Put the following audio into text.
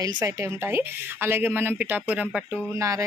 Styles అయితే ఉంటాయి. అలాగే మనం పిఠాపురం పట్టు, నారాయణ.